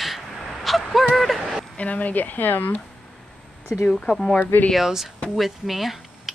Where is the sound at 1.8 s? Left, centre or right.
Left.